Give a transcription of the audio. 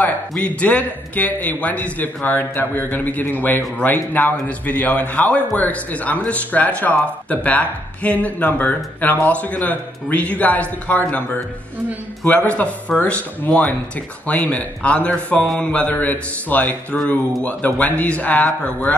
But we did get a Wendy's gift card that we are gonna be giving away right now in this video. And how it works is I'm gonna scratch off the back PIN number, and I'm also gonna read you guys the card number. Whoever's the first one to claim it on their phone, whether it's like through the Wendy's app or